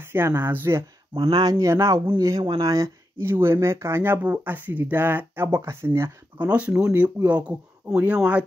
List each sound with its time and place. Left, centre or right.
0.0 s speech: right
1.1 s speech: right
1.7 s speech: right
3.2 s speech: right
6.3 s speech: centre
6.9 s speech: right
7.2 s speech: centre